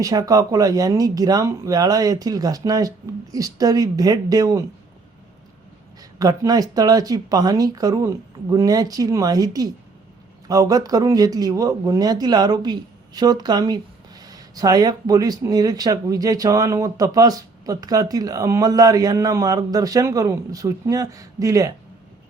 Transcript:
शाखा अकोला यांनी ग्राम व्याळा येथील घटनास्थळी भेट देऊन घटनास्थळाची पाहणी करून गुन्ह्याची माहिती अवगत करून घेतली व गुन्ह्यातील आरोपी शोधकामी सहाय्यक पोलीस निरीक्षक विजय चव्हाण व तपास पथकातील अंमलदार यांना मार्गदर्शन करून सूचना दिल्या.